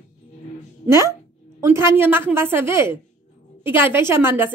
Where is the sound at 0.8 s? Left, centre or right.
Centre.